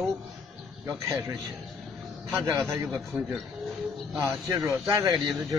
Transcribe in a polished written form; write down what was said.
要开出去，它这个它有个孔劲儿啊，记住，咱这个例子就。